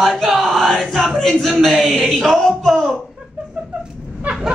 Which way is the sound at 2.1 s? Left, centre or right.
Centre.